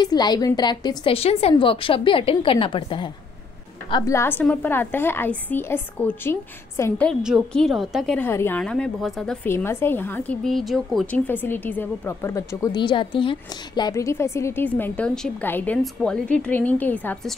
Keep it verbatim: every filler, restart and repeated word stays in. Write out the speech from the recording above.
Live interactive sessions and workshop भी attend करना पड़ता है। अब लास्ट नंबर पर आता है आई C S coaching centre, जो कि रोहतक और हरियाणा में बहुत ज़्यादा फेमस है। यहाँ की भी जो कोचिंग फैसिलिटीज़ है वो प्रॉपर बच्चों को दी जाती हैं। Library facilities, mentorship, guidance, quality training के हिसाब से।